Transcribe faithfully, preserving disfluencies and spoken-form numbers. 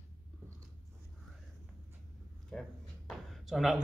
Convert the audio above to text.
Okay. So I'm not